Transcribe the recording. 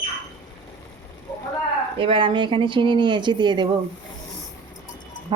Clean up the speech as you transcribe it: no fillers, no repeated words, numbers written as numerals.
এবার আমি এখানে চিনি নিয়েছি, দিয়ে দেবো।